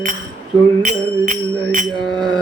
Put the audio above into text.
சொல்லவில்லையா?